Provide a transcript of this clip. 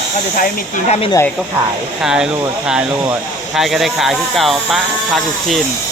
วันสุดท้ายไม่มีจริงถ้าไม่เหนื่อยก็ขาย ขายโลดขายโลดขายก็ได้ขายคือเก่าปะผักลูกชิ้น